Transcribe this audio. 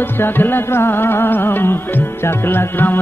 Chakla Gram, Chakla Gram.